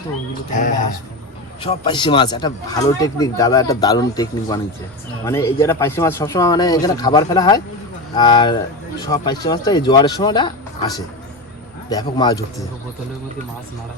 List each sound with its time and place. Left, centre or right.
0.5 s speech: left